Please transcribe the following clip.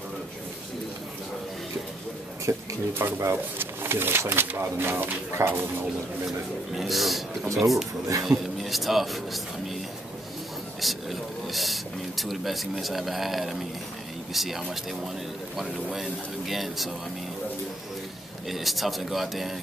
Can you talk about, saying goodbye to now Kyle and Nolan? I mean, it's over for them. Yeah, I mean, it's tough. Two of the best teammates I ever had. I mean, and you can see how much they wanted to win again. So, I mean, it's tough to go out there and